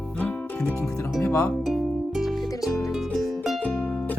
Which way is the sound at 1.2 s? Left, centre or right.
Left.